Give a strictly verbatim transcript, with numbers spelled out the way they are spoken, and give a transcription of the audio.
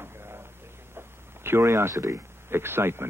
Curiosity, excitement.